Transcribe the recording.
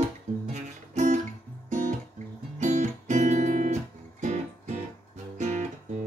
(no speech)